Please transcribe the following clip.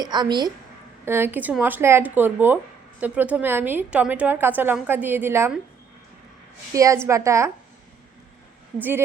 আমি কিছু মশলা অ্যাড করব। তো প্রথমে আমি টমেটো আর কাঁচা লঙ্কা দিয়ে দিলাম, পেঁয়াজ বাটা, জিরে।